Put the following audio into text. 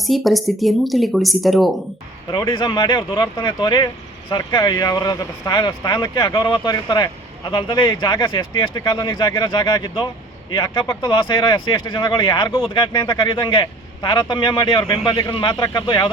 ಪರಿಸ್ಥಿತಿಯನ್ನು ತಿಳಿಗೊಳಿಸಿದರು. ರೌಡಿಸಮ್ ಮಾಡಿ ಅವ್ರ ದುರರ್ತನೆ ತೋರಿ ಸರ್ಕಾರ ಅವರ ಸ್ಥಾನಕ್ಕೆ ಅಗೌರವ ತೋರಿರ್ತಾರೆ. ಅದಲ್ಲದೆ ಈ ಜಾಗ SC ST colony ಜಾಗಿರೋ ಜಾಗ ಆಗಿದ್ದು, ಈ ಅಕ್ಕಪಕ್ಕದಲ್ಲಿ ವಾಸ ಇರೋ SC ST ಜನಗಳು ಯಾರಿಗೂ ಉದ್ಘಾಟನೆ ಅಂತ ಕರೀದಂಗೆ ತಾರತಮ್ಯ ಮಾಡಿ ಅವ್ರ ಬೆಂಬಲಿಗರನ್ನ ಮಾತ್ರ ಕರೆದು ಯಾವುದೋ.